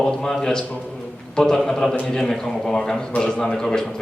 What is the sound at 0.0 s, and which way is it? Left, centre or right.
A man's voice, centre.